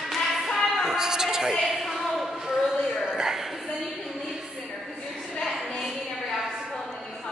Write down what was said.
Next time I This is too tight. Come earlier, because then you can leave sooner. Because you're too bad naming every obstacle and then you